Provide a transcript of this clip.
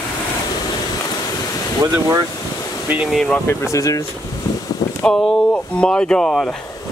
Was it worth beating me in rock, paper, scissors? Oh my god.